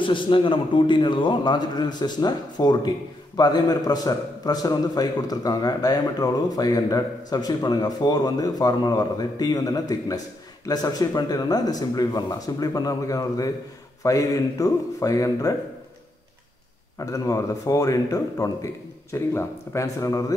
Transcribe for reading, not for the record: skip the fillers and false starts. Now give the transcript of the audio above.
ஸ்ட்ரெஸ்னா இங்கே நம்ம 2Tன்னு எழுதுவோம், லாஞ்சிடியூடினல் ஸ்ட்ரெஸ்னா 4T. இப்போ அதே மாதிரி ப்ரெஷர் வந்து 5 கொடுத்துருக்காங்க, டயாமீட்டர் எவ்வளவு 500. சப்ஸ்டியூட் பண்ணுங்கள், 4 வந்து ஃபார்முலா வர்றது, டி வந்து என்ன திக்னஸ். இல்லை சப்ஸ்டியூட் பண்ணிட்டு என்னென்னா இதை சிம்பிளிஃபை பண்ணலாம். சிம்பிளிஃபை பண்ணால் நம்மளுக்கு என்ன வருது, 5 into 500, அடுத்து நம்ம வருது 4 into 20. சரிங்களா? இப்போ ஆன்சர் என்ன வருது?